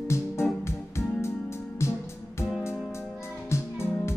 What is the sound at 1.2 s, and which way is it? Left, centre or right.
Music, left.